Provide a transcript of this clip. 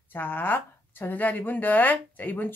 자, 처녀자리 분들, 자, 이번